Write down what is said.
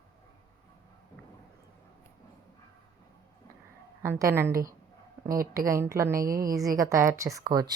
అంతేనండి, నీట్గా ఇంట్లో నెయ్యి ఈజీగా తయారు చేసుకోవచ్చు.